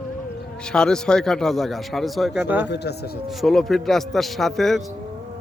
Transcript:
6.5 কাঠা জায়গা, 6.5 কাঠা, 16 ফিট রাস্তার সাথে।